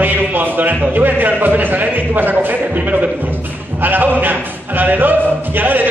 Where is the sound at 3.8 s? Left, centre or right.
Right.